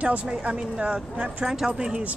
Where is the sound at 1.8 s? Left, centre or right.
Right.